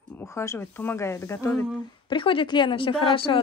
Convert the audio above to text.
Ухаживает, помогает, готовит. Приходит Лена, все хорошо.